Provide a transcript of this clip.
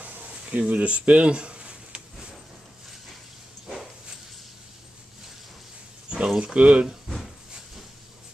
Give it a spin. Sounds good.